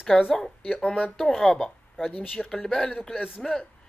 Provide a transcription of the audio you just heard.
Casa et en même temps Rabat. غادي يمشي يقلب على دوك الأسماء.